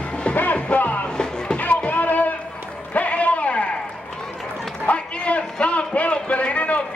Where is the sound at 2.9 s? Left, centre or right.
Left.